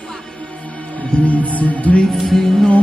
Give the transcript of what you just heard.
Drizzi, drizzi, non.